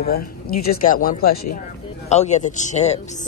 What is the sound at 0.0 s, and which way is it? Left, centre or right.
A woman's voice, left.